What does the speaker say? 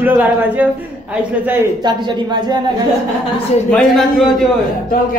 ठुलो भाँडा माझ्यो, आयुषले चाहिँ चाटी चाटी माझ्यो होइन। मैले मात्र त्यो।